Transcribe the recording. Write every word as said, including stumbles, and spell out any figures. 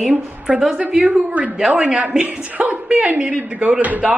For those of you who were yelling at me, telling me I needed to go to the doctor,